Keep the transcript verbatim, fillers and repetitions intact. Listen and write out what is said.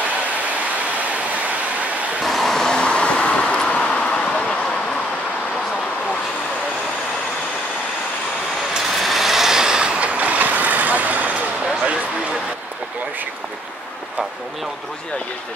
А если это вообще как бы... Так, ну у меня вот друзья ездили.